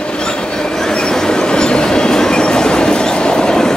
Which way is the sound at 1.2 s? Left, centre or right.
Centre.